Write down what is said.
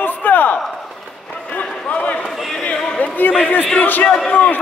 Устал! Да Дима, здесь встречать нужно!